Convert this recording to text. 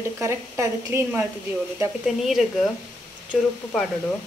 Correct ಅದು clean ಮಲ್ತ್ ದೀವೊಡು. ಇತ್ತೆ ನೀರುಗ್ ಚೂರು ಉಪ್ಪು ಪಾಡೊಡು.